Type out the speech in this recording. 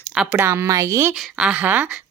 అప్పుడు ఆ అమ్మాయి, ఆహా!